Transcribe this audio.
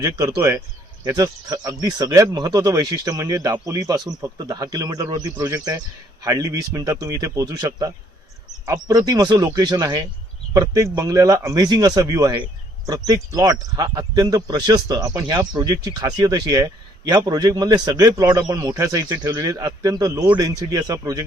Project करतोय. याचं अगदी सगळ्यात महत्त्वाचं वैशिष्ट्य म्हणजे दापोलीपासून फक्त 10 किलोमीटरवरती प्रोजेक्ट आहे. हार्डली 20 मिनिटात तुम्ही इथे पोहोचू शकता. अप्रतिम असं लोकेशन आहे. प्रत्येक बंगल्याला अमेझिंग असा व्ह्यू आहे. प्रत्येक प्लॉट हा अत्यंत प्रशस्त. आपण ह्या प्रोजेक्टची खासियत अशी आहे, ह्या प्रोजेक्टमधले सगळे प्लॉट आपण मोठ्या साईजचे ठेवलेले आहेत. अत्यंत लो डेन्सिटी असा प्रोजेक्ट.